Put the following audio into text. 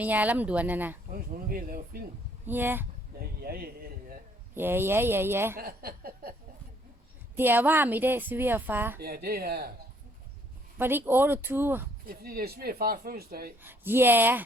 ยาลำดวนน่ะนะ Hun er ved at lave film. Ja. Ja, ja, ja, ja. Ja, ja, ja, ja. Det er varmt i dag, svigerfar. Ja, det er. Var det ikke 28? Det er fordi, det er svigerfars fødselsdag. Ja.